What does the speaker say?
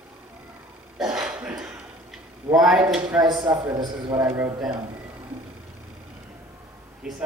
Why did Christ suffer? This is what I wrote down. He